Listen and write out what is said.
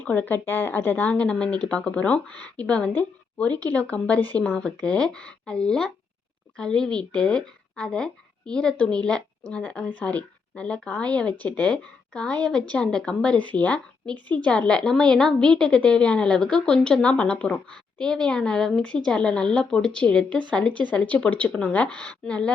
கொழுக்கட்டை அதை தாங்க நம்ம இன்றைக்கி பார்க்க போகிறோம். இப்போ வந்து 1 கிலோ கம்பரிசி மாவுக்கு நல்லா கழுவிட்டு அதை ஈரத்துணியில் அதை சாரி நல்லா காய வச்சுட்டு, காய வச்ச அந்த கம்பரிசியை மிக்ஸி ஜாரில் நம்ம ஏன்னா வீட்டுக்கு தேவையான அளவுக்கு கொஞ்சம் தான் பண்ண போகிறோம். தேவையான அளவு மிக்ஸி ஜாரில் நல்லா பொடிச்சு எடுத்து சலிச்சு சலிச்சு பொடிச்சுக்கணுங்க. நல்லா.